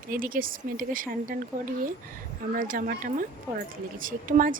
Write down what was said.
এইদিকে মেয়েটাকে স্নান টান করিয়ে আমরা জামা টামা পরাতে লেগেছি। একটু মাঝে।